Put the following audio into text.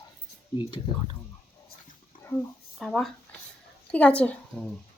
এইটাকে হটাও না। বাবা, ঠিক আছে। হুম।